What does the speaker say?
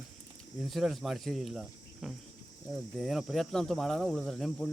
Insurance ಮಾಡಿಸಿರಲಿಲ್ಲ. ಏನೋ ಪ್ರಯತ್ನ ಅಂತೂ ಮಾಡೋಣ, ಉಳಿದ್ರೆ ನಿಮ್ಮ ಪುಣ್ಯ.